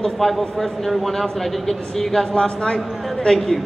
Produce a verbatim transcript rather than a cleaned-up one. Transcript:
The five oh first and everyone else that I didn't get to see you guys last night. Thank you.